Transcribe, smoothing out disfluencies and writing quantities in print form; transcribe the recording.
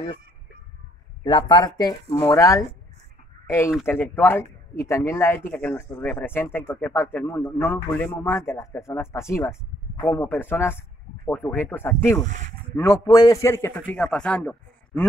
La parte moral e intelectual y también la ética que nos representa en cualquier parte del mundo. No nos burlemos más de las personas pasivas como personas o sujetos activos. No puede ser que esto siga pasando.